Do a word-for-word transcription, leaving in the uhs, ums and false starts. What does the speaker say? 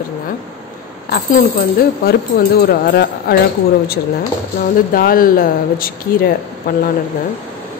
இருந்தேன். ஆஃப்டர்நூனுக்கு வந்து பருப்பு வந்து ஒரு அரை அழாக்கு ஊற வச்சுருந்தேன். நான் வந்து தால் வச்சு கீரை பண்ணலான்னு இருந்தேன்.